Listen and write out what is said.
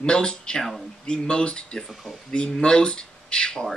Most challenged, the most difficult, the most charged.